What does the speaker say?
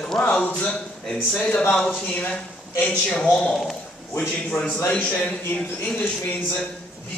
Crowds and said about him, Ecce Homo, which in translation into English means,